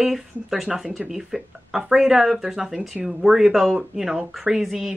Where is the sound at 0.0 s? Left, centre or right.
Centre.